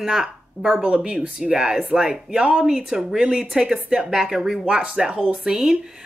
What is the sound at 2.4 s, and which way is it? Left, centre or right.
Speech, right.